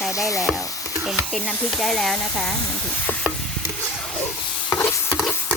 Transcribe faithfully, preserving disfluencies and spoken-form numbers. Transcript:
ช้ได้แล้ว เป็นเป็นน้ำพริกได้แล้วนะคะน้ำพริก